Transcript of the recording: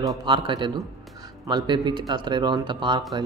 Park ಐತೆ ಇದು. Malpe beach ಹತ್ರ ಇರುವಂತ ಪಾರ್ಕ್.